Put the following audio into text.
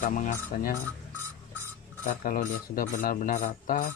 Kita mengasahnya. Ntar kalau dia sudah benar-benar rata,